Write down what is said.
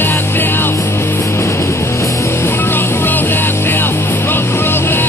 That down. Rock and roll that down. Rock and roll.